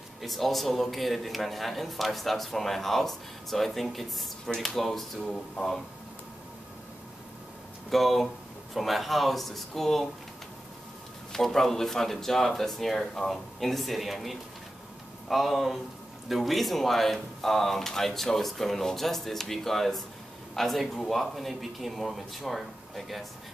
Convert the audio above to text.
It's also located in Manhattan, 5 steps from my house, so I think it's pretty close to go from my house to school, or probably find a job that's near, in the city, I mean. The reason why I chose criminal justice because as I grew up and I became more mature, I guess,